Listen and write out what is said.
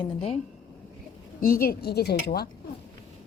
했는데 이게 제일 좋아?